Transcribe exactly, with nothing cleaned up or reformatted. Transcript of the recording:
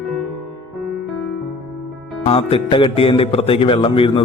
ആ തിട്ട കെട്ടിയതിന്റെ ഇപ്പുറത്തേക്ക് വെള്ളം വീഴുന്നത്.